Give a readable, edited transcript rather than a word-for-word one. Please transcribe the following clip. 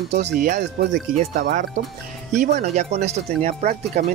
Y ya después de que ya estaba harto, y bueno, ya con esto tenía prácticamente.